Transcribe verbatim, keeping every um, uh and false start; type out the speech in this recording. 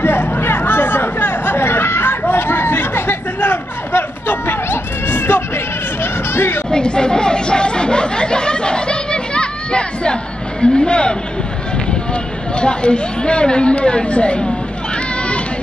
Yeah. Yeah, yeah, yeah. No, no, stop it! Stop it! I think so. Dexter, no! That is very naughty.